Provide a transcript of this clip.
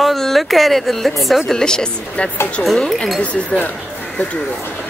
Oh, look at it. It looks so delicious. That's the chole and this is the bhature.